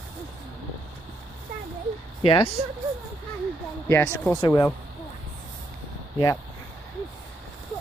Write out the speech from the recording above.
Daddy. Yes? Yes, of course I will. Yep.